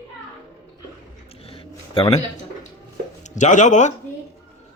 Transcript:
তার মানে যাও যাও বাবা।